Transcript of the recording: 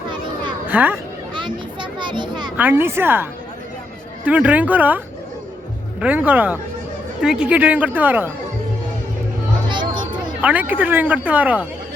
হ্যাঁ, আরনিসা, তুমি ড্রয়িং করো? ড্রয়িং করো। তুমি কি কি ড্রয়িং করতে পারো? অনেক কিছু ড্রয়িং করতে পারো।